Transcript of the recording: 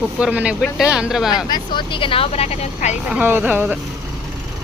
ಪುಪ್ಪೂರ್ ಮನೆಗೆ ಬಿಟ್ಟು ಅಂದ್ರೆ ಬಸ್ ಹೋತ್, ಈಗ ನಾವು ಬರಾಕತ್ತೇವೆ ಅಂತ ಖಾಲಿ. ಹೌದು ಹೌದು.